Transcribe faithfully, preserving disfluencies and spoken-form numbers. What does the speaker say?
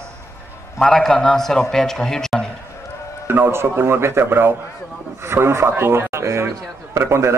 Maracanã, Seropédica, Rio de Janeiro. Final de sua coluna vertebral foi um fator é, preponderante.